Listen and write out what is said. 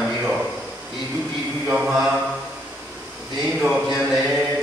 ပြီးတော့ ဒီလူပြည်လူရွာမှာ အသင်းတော်ပြန်လဲ